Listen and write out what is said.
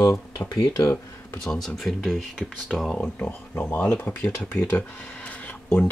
Tapete, besonders empfindlich gibt es da und noch normale Papiertapete. Und